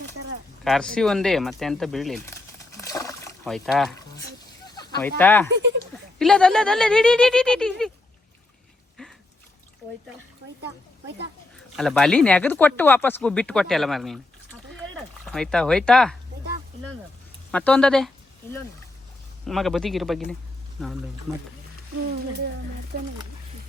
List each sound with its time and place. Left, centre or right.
0.6 s speech: centre
2.7 s rowboat: centre
4.6 s a sound: centre
6.1 s speech: centre
9.0 s a sound: centre
11.8 s speech: centre
15.2 s speech: centre
17.5 s speech: centre
19.5 s speech: centre
22.9 s speech: right